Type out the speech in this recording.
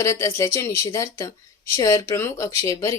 करत असल्याच्या निषेधार्थ शहर प्रमुख अक्षय बर्गे.